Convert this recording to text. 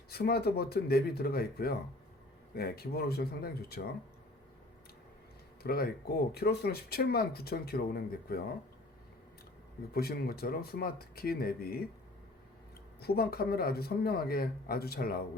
스마트 버튼 내비 들어가 있고요. 네, 기본 옵션 상당히 좋죠. 들어가 있고 키로수는 17만 9천 킬로 운행됐고요. 여기 보시는 것처럼 스마트 키 내비, 후방 카메라 아주 선명하게 아주 잘 나오고요.